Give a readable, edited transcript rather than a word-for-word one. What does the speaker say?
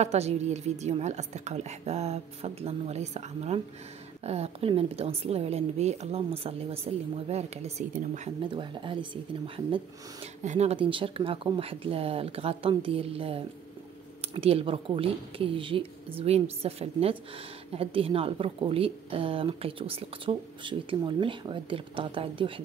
بارطاجيو لي الفيديو مع الأصدقاء والاحباب فضلا وليس امرا. قبل ما نبداو نصليو على النبي، اللهم صل وسلم وبارك على سيدنا محمد وعلى ال سيدنا محمد. هنا غادي نشارك معكم واحد الكغاطن ديال البروكولي، كيجي زوين بزاف البنات. عندي هنا البروكولي نقيته وسلقته بشوية الماء والملح، وعندي البطاطا، عندي واحد.